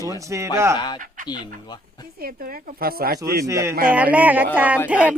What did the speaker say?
04 เด้อ ภาษาจีนวะ พิเศษตัวแรกก็ ภาษาจีนอยากมา แต่อันแรกอาจารย์เทพ